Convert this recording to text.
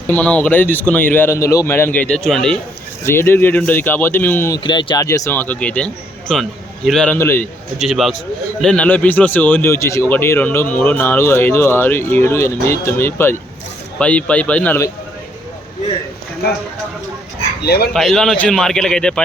మనం ఒకటైతే తీసుకున్నాం 2600 మేడానికి అయితే. చూడండి, రేటు రేటు ఉంటుంది. కాకపోతే మేము కిరాయి చార్జ్ చేస్తాం అక్కడికి అయితే. చూడండి, 2600 ఇది వచ్చేసి బాక్స్. అంటే 40 పీసులు వస్తాయి ఓన్లీ వచ్చేసి. 1 2 3 4 5 6 7 8 9 10 10 10 10 40. పైల్వాన్ వచ్చింది మార్కెట్కి అయితే.